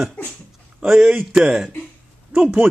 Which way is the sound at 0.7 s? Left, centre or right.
Centre.